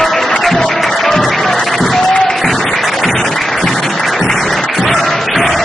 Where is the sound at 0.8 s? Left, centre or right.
Centre.